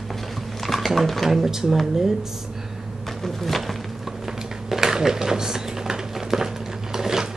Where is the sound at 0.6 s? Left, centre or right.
Centre.